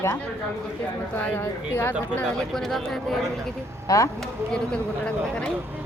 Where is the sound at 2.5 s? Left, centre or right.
Centre.